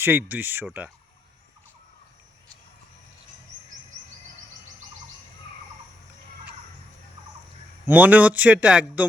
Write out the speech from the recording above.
সেই দৃশ্যটা। মনে হচ্ছে এটা একদম।